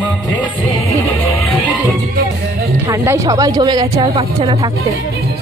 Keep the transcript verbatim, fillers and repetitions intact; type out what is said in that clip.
ঠান্ডায় সবাই জমে গেছে, আর পাচ্ছে না থাকতে।